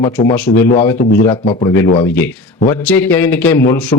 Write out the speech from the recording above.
ચોમાસું વહેલું આવે તો ગુજરાતમાં પણ વહેલું આવી જાય. વચ્ચે ક્યાંય ને ક્યાંય મોન્સૂન.